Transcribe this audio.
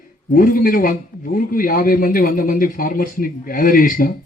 ఊరుకు మీరు ఊరుకు 50 మంది 100 మంది ఫార్మర్స్ని గ్యాదర్ చేసిన.